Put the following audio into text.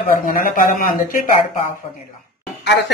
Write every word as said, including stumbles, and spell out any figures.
பாருங்க, நல்லா பதமாக வந்துச்சு. இப்போ அடுப்பு ஆஃப் பண்ணிடலாம். அரை.